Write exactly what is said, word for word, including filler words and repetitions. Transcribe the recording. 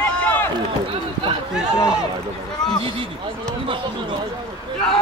Idi, idi, idi. Imaš ugao.